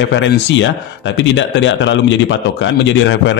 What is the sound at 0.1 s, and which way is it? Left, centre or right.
A man's voice, left.